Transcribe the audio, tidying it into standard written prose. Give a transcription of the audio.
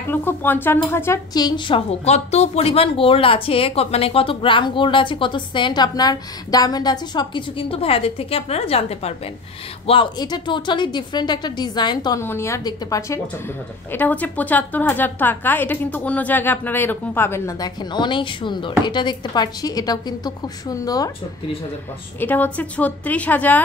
1,55,000 chain সহ। কত পরিমাণ গোল্ড আছে, মানে কত গ্রাম গোল্ড আছে, কত সেন্ট আপনার ডায়মন্ড আছে, সবকিছু কিন্তু ভাইয়াদের থেকে আপনারা জানতে পারবেন। ওয়াও, এটা টোটালি ডিফারেন্ট একটা ডিজাইন তন্মনিয়ার দেখতে পাচ্ছেন। 75,000 টাকা। এটা হচ্ছে 75,000 টাকা। এটা কিন্তু অন্য জায়গায় আপনারা এরকম পাবেন না। দেখেন অনেক সুন্দর। এটা দেখতে পাচ্ছি, এটাও কিন্তু খুব সুন্দর। 36,500। এটা হচ্ছে 36,000।